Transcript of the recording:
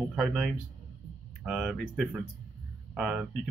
Code names. It's different. You can.